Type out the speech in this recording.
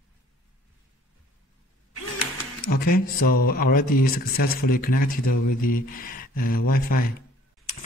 Okay, so already successfully connected with the Wi-Fi.